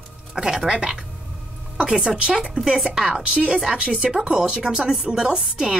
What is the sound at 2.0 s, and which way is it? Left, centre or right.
A woman's voice, centre.